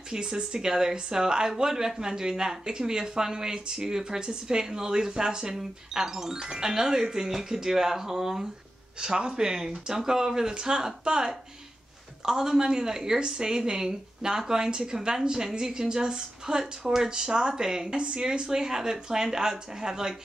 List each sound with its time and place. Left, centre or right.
0.1 s speech: right
9.0 s speech: right
17.1 s speech: right
17.9 s speech: right
18.5 s speech: centre